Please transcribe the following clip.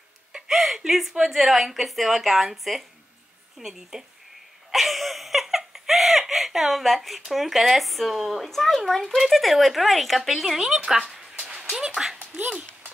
Li sfoggerò in queste vacanze. Che ne dite? No, vabbè, comunque adesso... Simon, pure te te lo vuoi provare il cappellino? Vieni qua, vieni qua, vieni.